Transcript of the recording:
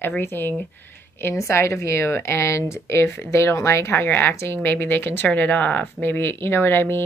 Everything inside of you. And if they don't like how you're acting, maybe they can turn it off. Maybe, you know what I mean?